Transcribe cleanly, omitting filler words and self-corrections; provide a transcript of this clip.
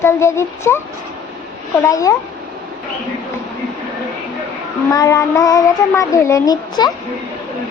তেল দিয়ে দিচ্ছে কড়াইয়ে। মা রান্না হয়ে গেছে, মা ঢেলে নিচ্ছে।